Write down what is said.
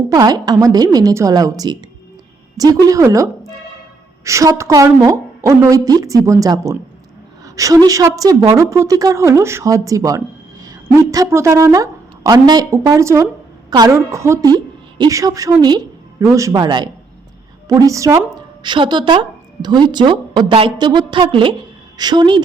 উপায় আমাদের মেনে চলা উচিত, যেগুলি হলো সৎকর্ম ও নৈতিক জীবনযাপন। শনির সবচেয়ে বড় প্রতিকার হলো সৎ জীবন। মিথ্যা প্রতারণা, অন্যায় উপার্জন, কারোর ক্ষতি, এইসব শনির রোষ বাড়ায়। পরিশ্রম, সততা, ধৈর্য ও দায়িত্ববোধ থাকলে শনি।